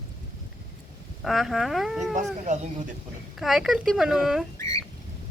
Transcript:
आहा. एक बास का अजून घेऊ दे फुलं. काय करते म्हणू?